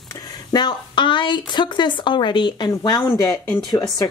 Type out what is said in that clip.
Now, I took this already and wound it into a